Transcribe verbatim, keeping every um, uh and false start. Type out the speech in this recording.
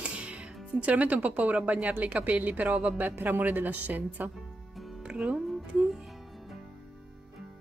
Sinceramente ho un po' paura a bagnarle i capelli, però vabbè, per amore della scienza. Pronti?